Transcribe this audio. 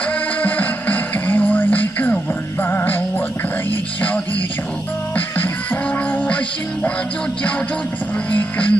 给我一个吻吧，我可以敲地球。你俘虏我心，我就交出自己跟。